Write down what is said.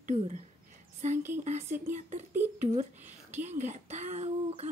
Saking asiknya tertidur, dia nggak tahu.